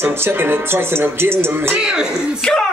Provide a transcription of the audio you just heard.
I'm checking it twice and I'm getting them. Damn it!